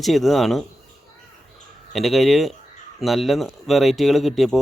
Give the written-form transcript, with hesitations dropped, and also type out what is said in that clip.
ചെയ്തതാണ്. എൻ്റെ കയ്യിൽ നല്ല വെറൈറ്റികൾ കിട്ടിയപ്പോൾ.